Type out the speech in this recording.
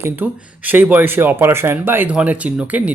কিন্তু সেই বয়সে অপারেশন বা এই ধরনের চিহ্নকে।